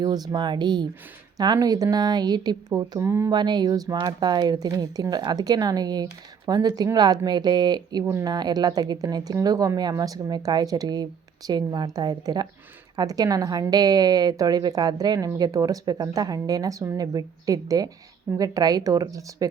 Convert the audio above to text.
Use ಮಾಡಿ. ನಾನು ಇದನ್ನು ಈ ಟಿಪ್ಪು ತುಂಬಾ ಯೂಸ್ ಮಾಡ್ತಾ ಇರ್ತೀನಿ ತಿಂಗಳು. ಅದಕ್ಕೆ ನಾನು ಈ ಒಂದು ತಿಂಗಳಾದಮೇಲೆ ಇವನ್ನ ಎಲ್ಲ ತೆಗಿತೀನಿ. ತಿಂಗಳಿಗೊಮ್ಮೆ ಅಮಾವಾಸ್ಯೆಗೊಮ್ಮೆ ಕಾಯಿ ಚರಿಗೆ ಚೇಂಜ್ ಮಾಡ್ತಾ ಇರ್ತೀರ. ಅದಕ್ಕೆ ನಾನು ಹಂಡೆ ತೊಳಿಬೇಕಾದ್ರೆ ನಿಮಗೆ ತೋರಿಸ್ಬೇಕಂತ ಹಂಡೆನ ಸುಮ್ಮನೆ ಬಿಟ್ಟಿದ್ದೆ, ನಿಮಗೆ ಟ್ರೈ ತೋರಿಸ್ಬೇಕು.